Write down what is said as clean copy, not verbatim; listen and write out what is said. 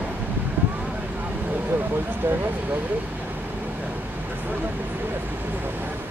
Wolisz tego? Dobry?